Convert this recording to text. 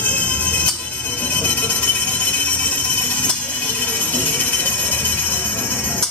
(no speech)